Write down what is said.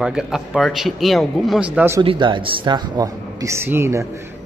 Vaga à parte em algumas das unidades, tá? Ó, piscina.